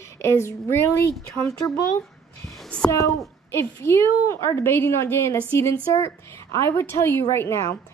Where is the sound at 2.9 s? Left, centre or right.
Left.